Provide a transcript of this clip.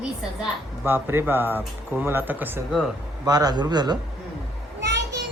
20,000. बाप रे बाप कोमल, आता कसं ग? 12,000 रुपये झालं.